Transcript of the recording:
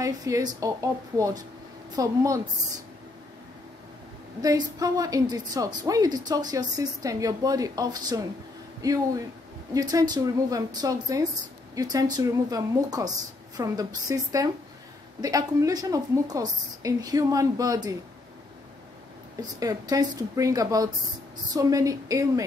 5 years or upward for months. There is power in detox. When you detox your system, your body often, you tend to remove toxins, you tend to remove mucus from the system. The accumulation of mucus in human body tends to bring about so many ailments.